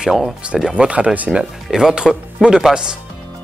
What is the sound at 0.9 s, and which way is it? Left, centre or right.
Speech, right.